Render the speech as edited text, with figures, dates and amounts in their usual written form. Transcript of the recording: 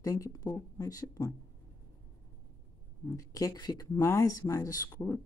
Tem que pôr, aí você põe. Quer que fique mais e mais escuro?